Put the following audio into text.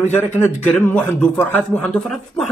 Tura akken ad d-tekkrem Muḥend Uferḥat, Muḥend Uferḥat, Muḥend.